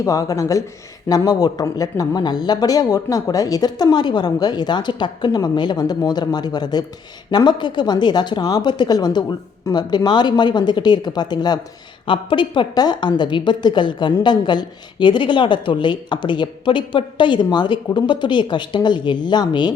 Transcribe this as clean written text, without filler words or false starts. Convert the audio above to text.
வாகனங்கள் நம்ம ஓட்டுறோம், இல்லாட்டி நம்ம நல்லபடியாக ஓட்டினா கூட எதிர்த்த மாதிரி வரவங்க ஏதாச்சும் டக்குன்னு நம்ம மேலே வந்து மோதுற மாதிரி வருது. நமக்கு வந்து ஏதாச்சும் ஒரு ஆபத்துகள் வந்து அப்படி மாறி மாறி வந்துக்கிட்டே இருக்குது பார்த்தீங்களா? அப்படிப்பட்ட அந்த விபத்துகள், கண்டங்கள், எதிரிகளோட தொல்லை, அப்படி எப்படிப்பட்ட இது மாதிரி குடும்பத்துடைய கஷ்டங்கள் எல்லாமே.